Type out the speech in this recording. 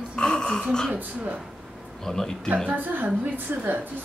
他几天没有吃了。 Oh, not eating. 他是很会吃的，就是。